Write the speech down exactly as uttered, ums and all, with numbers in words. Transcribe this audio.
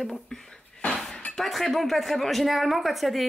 Bon. Pas très bon, pas très bon. Généralement, quand il y a des